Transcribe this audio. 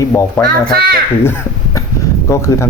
บอกไว้นะครับ ก็คือทาง